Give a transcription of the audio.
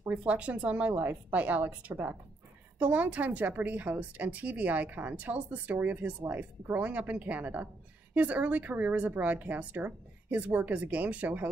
Reflections on My Life by Alex Trebek. The longtime Jeopardy host and TV icon tells the story of his life growing up in Canada, his early career as a broadcaster, his work as a game show host,